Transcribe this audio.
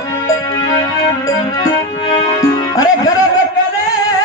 अरे गर्व करे।